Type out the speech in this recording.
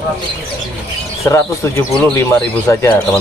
175.000 saja, teman.